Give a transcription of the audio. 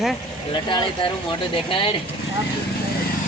લટાળી તારું મોઢું દેખાય.